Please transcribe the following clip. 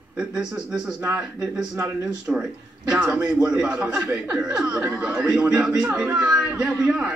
This is not a news story. Don, Tell me what about it is fake, Barry. We're gonna go. Are we going down this road again? Yeah, we are.